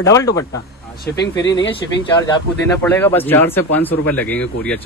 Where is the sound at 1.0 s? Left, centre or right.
Left.